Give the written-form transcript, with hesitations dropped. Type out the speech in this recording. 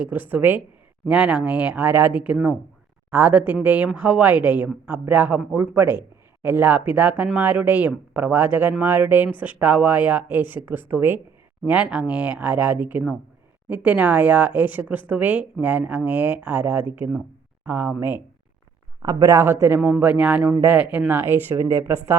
ക്രിസ്തുവേ, ഞാൻ അങ്ങയെ ആരാധിക്കുന്നു. ആദത്തിന്റെയും ഹവ്വായുടെയും അബ്രാഹം ഉൾപ്പെടെ എല്ലാ പിതാക്കന്മാരുടെയും പ്രവാചകന്മാരുടെയും സൃഷ്ടാവായ യേശുക്രിസ്തുവേ, ഞാൻ അങ്ങയെ ആരാധിക്കുന്നു. നിത്യനായ യേശുക്രിസ്തുവേ, ഞാൻ അങ്ങയെ ആരാധിക്കുന്നു. ആമേൻ. അബ്രാഹത്തിന് മുമ്പ് ഞാനുണ്ട് എന്ന യേശുവിന്റെ പ്രസ്താവന.